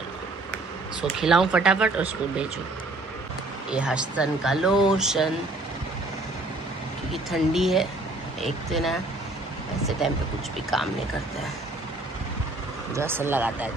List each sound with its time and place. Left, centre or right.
1.0 s speech: centre
3.7 s speech: centre
7.1 s speech: centre
10.0 s speech: centre
12.9 s speech: centre